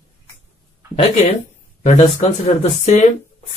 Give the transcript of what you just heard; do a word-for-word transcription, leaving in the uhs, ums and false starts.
Again, let us consider the same.